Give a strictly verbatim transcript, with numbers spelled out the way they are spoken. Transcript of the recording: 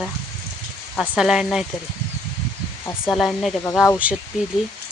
आज सलाईन नाही तरी, आज सलाईन नाही ते बघा. औषध पिली.